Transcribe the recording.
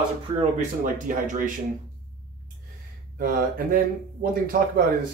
Of prerenal would be something like dehydration. And then one thing to talk about is